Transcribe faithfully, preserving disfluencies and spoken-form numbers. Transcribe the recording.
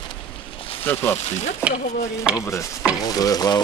Čo, chlapci? Jak to hovorí? Dobre, to je hlava.